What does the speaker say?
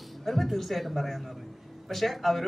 അവർ തീർച്ചയായിട്ടും പറയാമെന്ന് പറഞ്ഞു. പക്ഷെ അവർ